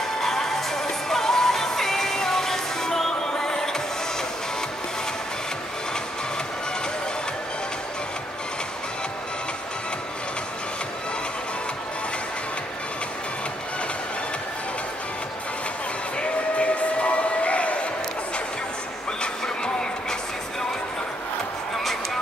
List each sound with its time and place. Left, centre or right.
0.2 s music: centre
16.2 s a sound: left
19.2 s vehicle: centre